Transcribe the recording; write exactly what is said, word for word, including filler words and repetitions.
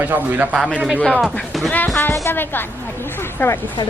ไม่ชอบลุยแล้วป้าไม่ลุยด้วย ไม่ชอบ นะคะแล้วก็ไปก่อนสวัสดีค่ะ สวัสดีค่ะ